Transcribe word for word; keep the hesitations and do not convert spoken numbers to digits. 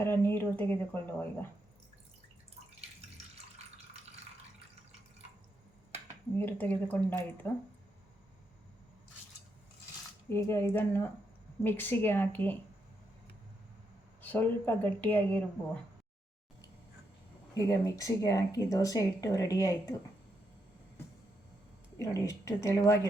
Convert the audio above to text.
ನೀರು ತೆಗೆದುಕೊಳ್ಳುವ. ಈಗ ನೀರು ತೆಗೆದುಕೊಂಡಾಯಿತು. ಈಗ ಇದನ್ನು ಮಿಕ್ಸಿಗೆ ಹಾಕಿ ಸ್ವಲ್ಪ ಗಟ್ಟಿಯಾಗಿ ರುಬ್ಬುವ. ಈಗ ಮಿಕ್ಸಿಗೆ ಹಾಕಿ ದೋಸೆ ಹಿಟ್ಟು ರೆಡಿಯಾಯಿತು. ನೋಡಿ, ಎಷ್ಟು ತೆಳುವಾಗಿ.